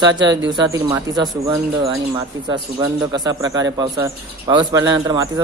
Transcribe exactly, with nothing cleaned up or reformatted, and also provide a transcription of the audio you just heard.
पावसाच्या दिवसातील मातीचा सुगंध आणि मातीचा सुगंध कसा प्रकारे पावसा पाऊस पडल्यानंतर मातीचा.